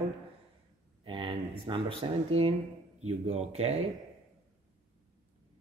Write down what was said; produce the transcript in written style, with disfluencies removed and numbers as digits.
And it's number 17, you go okay.